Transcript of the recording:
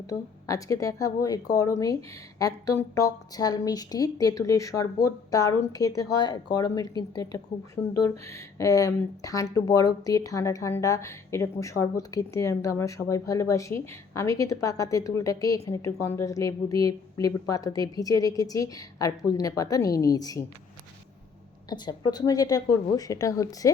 তো আজকে দেখাবো এই গরমে একদম টক ঝাল মিষ্টি তেঁতুলের শরবত, দারুণ খেতে হয়। গরমের কিন্তু একটা খুব সুন্দর ঠান্ডা বরফ দিয়ে ঠান্ডা ঠান্ডা এরকম শরবত খেতে একদম আমরা সবাই ভালোবাসি। আমি কিন্তু পাকা তেঁতুলটাকে এখানে একটু গন্ধ লেবু দিয়ে, লেবুর পাতা দিয়ে ভিজিয়ে রেখেছি আর পুদিনা পাতা নিয়ে নিয়েছি। আচ্ছা, প্রথমে যেটা করব সেটা হচ্ছে